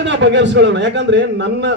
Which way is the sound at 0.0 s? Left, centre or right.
Right.